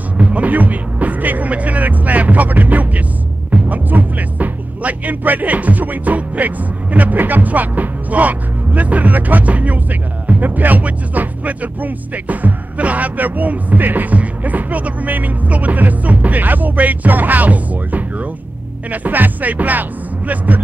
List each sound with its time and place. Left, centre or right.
0.2 s music: right